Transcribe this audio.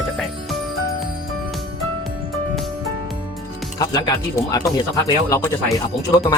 จะแตก ครับหลังจากที่ผมต้มเห็ดสักพักแล้วเราก็จะใส่ผงชูรสประมาณ